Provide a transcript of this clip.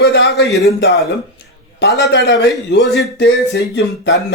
இருந்தாலும் பல தடவை யோசித்தே செய்யும் தன்மை.